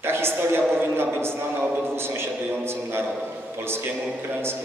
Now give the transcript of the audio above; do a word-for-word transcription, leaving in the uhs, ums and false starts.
Ta historia powinna być znana obydwu sąsiadującym narodom, polskiemu i ukraińskiemu.